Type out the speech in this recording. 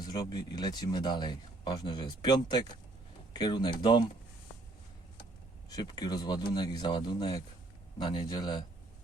Zrobi i lecimy dalej. Ważne, że jest piątek, kierunek dom. Szybki rozładunek i załadunek na niedzielę.